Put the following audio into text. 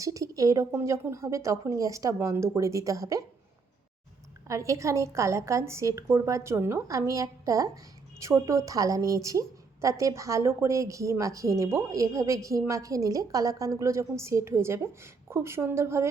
ঠিক এইরকম যখন হবে তখন গ্যাসটা বন্ধ করে দিতে হবে। আর এখানে কালাকাঁদ সেট করবার জন্য আমি একটা ছোট থালা নিয়েছি, তাতে ভালো করে ঘি মাখিয়ে নেব। এভাবে ঘি মাখিয়ে নিলে কালাকাঁদগুলো যখন সেট হয়ে যাবে খুব সুন্দরভাবে।